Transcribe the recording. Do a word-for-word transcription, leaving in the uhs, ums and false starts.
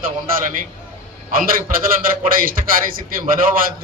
ఉండాలని, అందరికి ప్రజలందరికీ కూడా ఇష్టకార్యసిద్ధి మనోవాంఛ.